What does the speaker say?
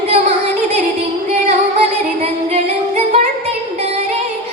മാനിതരി തിങ്കളോ മലരി തങ്ങളങ്കം വളർത്തിണ്ടാരേ.